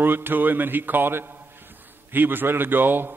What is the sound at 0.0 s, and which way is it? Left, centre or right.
A man's voice, right.